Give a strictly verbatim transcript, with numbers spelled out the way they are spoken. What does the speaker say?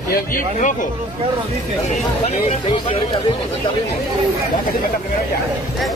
Y el Jeep rojo. Sí, sí, sí, ahorita abrimos, ahorita abrimos. Ya que se meta primero ya.